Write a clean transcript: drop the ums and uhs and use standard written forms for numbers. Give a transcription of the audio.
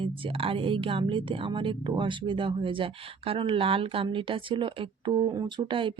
নিচ্ছি। আর এই গামলিতে আমার একটু অসুবিধা হয়ে যায়, কারণ লাল গামলিটা ছিল একটু উঁচু টাইপের।